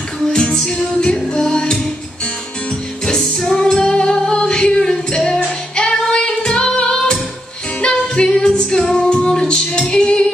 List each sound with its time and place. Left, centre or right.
0.3 s music: centre
3.1 s music: centre
6.0 s female singing: centre
7.8 s music: centre